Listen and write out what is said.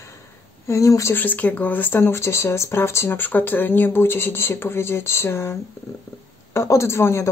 Nie mówcie wszystkiego, zastanówcie się, sprawdźcie, na przykład nie bójcie się dzisiaj powiedzieć, oddzwonię do